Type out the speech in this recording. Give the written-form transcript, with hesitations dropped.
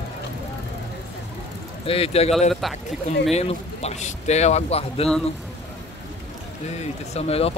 Eita, a galera tá aqui comendo pastel, aguardando. Eita, esse é o melhor.